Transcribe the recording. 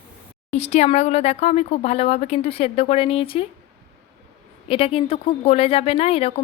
মিষ্টি আমড়াগুলো দেখো আমি খুব ভালোভাবে কিন্তু সেদ্ধ করে নিয়েছি। এটা কিন্তু খুব গলে যাবে না, এরকম।